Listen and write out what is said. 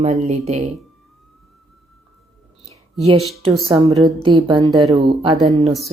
ನಿಮ್ಮಲ್ಲಿದೆ. ಎಷ್ಟು ಸಮೃದ್ಧಿ ಬಂದರೂ ಅದನ್ನು.